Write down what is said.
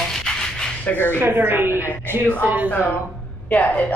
Sugary stuff in it. Juices. Also, yeah, it